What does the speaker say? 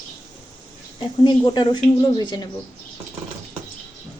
এখন এই গোটা রসুনগুলো ভেজে নেব।